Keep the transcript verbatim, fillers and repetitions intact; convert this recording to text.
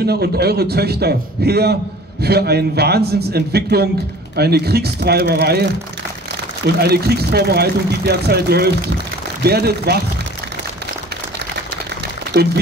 Und eure Töchter her für eine Wahnsinnsentwicklung, eine Kriegstreiberei und eine Kriegsvorbereitung, die derzeit läuft. Werdet wach. Und